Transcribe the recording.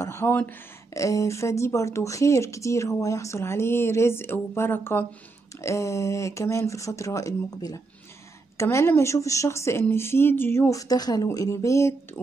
فرحان، فدي برضو خير كتير هو يحصل عليه، رزق وبركة كمان في الفترة المقبلة. كمان لما يشوف الشخص ان في ضيوف دخلوا البيت.